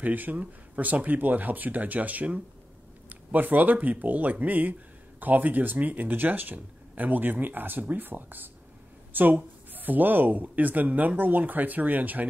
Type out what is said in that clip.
For some people, it helps your digestion. But for other people, like me, coffee gives me indigestion and will give me acid reflux. So flow is the number one criteria in Chinese.